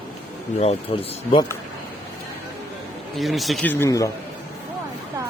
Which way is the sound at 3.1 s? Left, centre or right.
Centre.